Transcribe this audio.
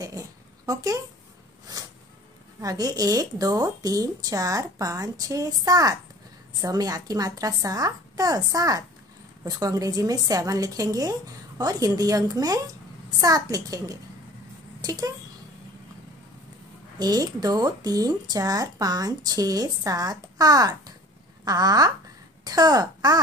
हैं। ओके, आगे 1 2 3 4 5 6 7। स में आ की मात्रा सा त 7, उसको अंग्रेजी में 7 लिखेंगे और हिंदी अंक में 7 लिखेंगे। ठीक है, 1 2 3 4 5 6 7 8। आ ठ।